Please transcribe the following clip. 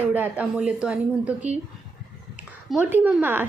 तेवढ्यात अमोल येतो आणि म्हणतो की मोठी मम्मा.